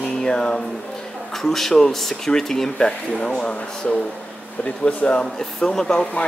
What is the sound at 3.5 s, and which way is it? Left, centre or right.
Speech, left.